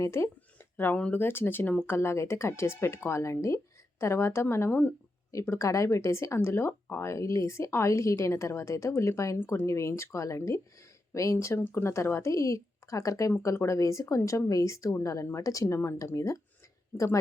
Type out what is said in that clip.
అయితే రౌండ్గా చిన్న చిన్న ముక్కల్లాగా అయితే కట్ చేసి పెట్టుకోవాలండి. తర్వాత మనము ఇప్పుడు కడాయి పెట్టేసి అందులో ఆయిల్ వేసి, ఆయిల్ హీట్ అయిన తర్వాత అయితే ఉల్లిపాయను కొన్ని వేయించుకోవాలండి. వేయించుకున్న తర్వాత ఈ కాకరకాయ ముక్కలు కూడా వేసి కొంచెం వేయిస్తూ ఉండాలన్నమాట చిన్న మంట మీద. ఇంకా.